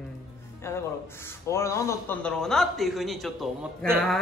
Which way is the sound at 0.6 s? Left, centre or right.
Centre.